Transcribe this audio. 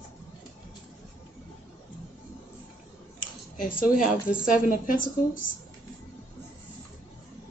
Okay, so we have the Seven of Pentacles.